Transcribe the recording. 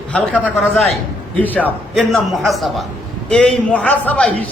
হালখাতা করা যায়? হিসাব, এর নাম মুহাসাবা। এই মুহাসাবা।